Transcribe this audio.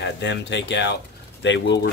Had them take out. They will.